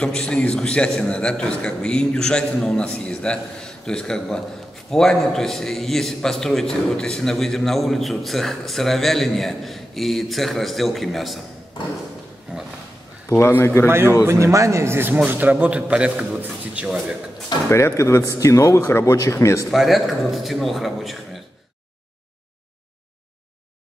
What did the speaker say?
В том числе и из гусятины, да, то есть как бы и индюшатина у нас есть, да, то есть как бы в плане, то есть если построить, вот если мы выйдем на улицу, цех сыровяления и цех разделки мяса. Вот. Планы грандиозные. В моем понимании здесь может работать порядка 20 человек. Порядка 20 новых рабочих мест. Порядка 20 новых рабочих мест.